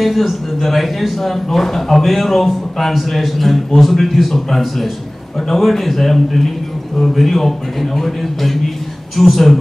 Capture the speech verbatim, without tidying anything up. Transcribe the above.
The writers are not aware of translation and possibilities of translation. But nowadays, I am telling you uh, very openly, nowadays when we choose a